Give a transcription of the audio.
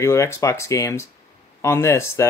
Regular Xbox games on this that